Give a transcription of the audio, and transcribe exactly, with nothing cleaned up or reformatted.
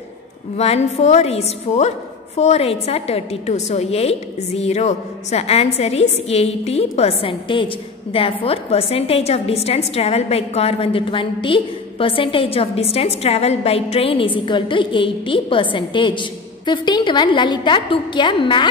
One four is four, four eights are thirty-two. So eight zero. So answer is eighty percentage. Therefore, percentage of distance traveled by car வந்து twenty, percentage of distance traveled by train is equal to eighty percentage. fifteenth one, Lalita took a max.